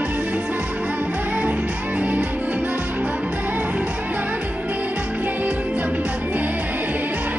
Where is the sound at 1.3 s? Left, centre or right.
Right.